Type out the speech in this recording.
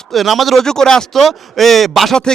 নামাজ রুজু করে আসতো বাসা থেকে।